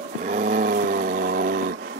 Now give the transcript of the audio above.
(no speech)